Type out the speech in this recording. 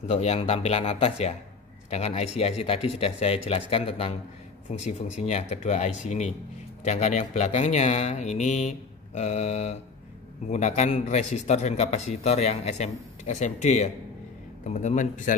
Untuk yang tampilan atas ya. Sedangkan IC-IC tadi sudah saya jelaskan tentang fungsi-fungsinya kedua IC ini. Sedangkan yang belakangnya ini menggunakan resistor dan kapasitor yang SMD ya. Teman-teman bisa